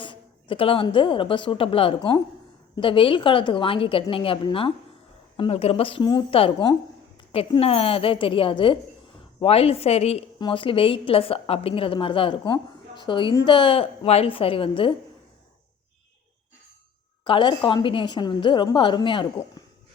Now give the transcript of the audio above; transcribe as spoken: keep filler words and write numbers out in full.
இதுக்கெல்லாம் வந்து ரொம்ப சூட்டபுளாக இருக்கும். இந்த வெயில் காலத்துக்கு வாங்கி கட்டினீங்க அப்படின்னா நம்மளுக்கு ரொம்ப ஸ்மூத்தாக இருக்கும், கட்டினதே தெரியாது. வாயில் சேரீ மோஸ்ட்லி வெயிட்லெஸ் அப்படிங்கிறது மாதிரி தான் இருக்கும். ஸோ இந்த வாயில் சேரீ வந்து கலர் காம்பினேஷன் வந்து ரொம்ப அருமையாக இருக்கும்.